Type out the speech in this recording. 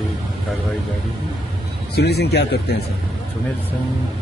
कार्रवाई जारी है। सुनील सिंह क्या करते हैं सर? सुनील सिंह।